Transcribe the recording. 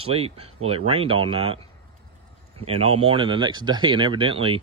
Sleep. Well, it rained all night and all morning the next day, and evidently